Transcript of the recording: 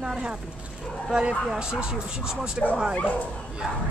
Not happy. But if, yeah, she just wants to go hide. Yeah.